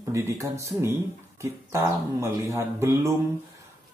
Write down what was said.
Pendidikan seni kita melihat belum.